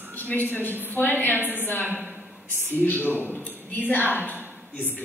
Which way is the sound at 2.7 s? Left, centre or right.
Left.